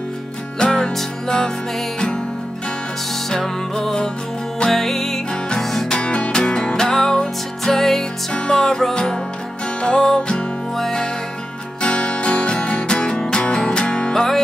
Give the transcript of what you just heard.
Learn to love me, assemble the ways. Now, today, tomorrow, always. My